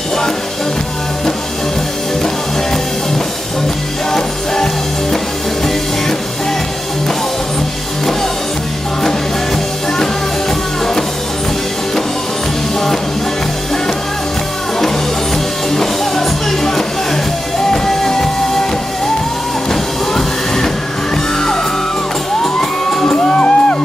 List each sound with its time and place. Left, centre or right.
15.7 s music: centre
19.7 s music: centre
22.4 s music: centre
23.3 s music: left